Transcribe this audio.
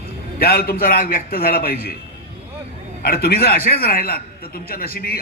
त्यावेळेला तुमचा राग व्यक्त झाला पाहिजे. आणि तुम्ही जर असेच राहिलात तर तुमच्या नशिबी.